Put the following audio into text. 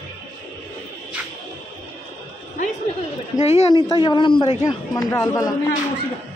यही है अनीता, ये वाला नंबर है क्या मनराल वाला?